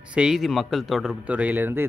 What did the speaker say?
செய்தி மக்கள் தொடர்பு துறையிலிருந்து.